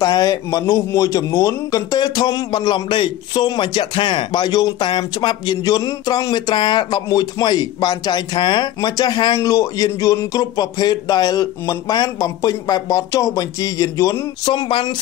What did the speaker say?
តែមនុស្សមួយចំនួនកន្ទេលធំបន្លំដេក។ សូមបញ្ជាក់ថា បើយោងតាមច្បាប់យានយន្តត្រង់មាត្រា11ថ្មីបានចែងថា ម្ចាស់ហាងលក់យានយន្តគ្រប់ប្រភេទដែលមិនបានបំពេញបែបបទចុះបញ្ជីយានយន្ត សូមបាន